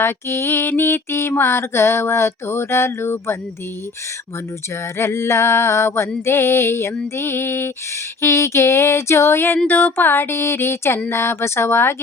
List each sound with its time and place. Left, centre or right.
0.0 s mantra: left
4.9 s mantra: left
7.2 s a sound: left
8.2 s mantra: left
9.6 s a sound: left
11.1 s mantra: left